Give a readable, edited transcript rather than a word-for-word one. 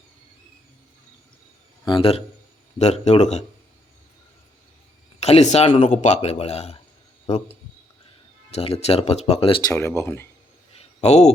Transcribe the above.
हां, धर धर, एवढं खा. खाली सांडू नको पाकळ्या बाळा. हो, झालं, चार पाच पाकळ्याच ठेवल्या भाऊने. भाऊ.